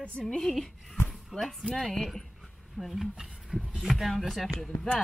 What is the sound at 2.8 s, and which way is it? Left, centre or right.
Speech, centre.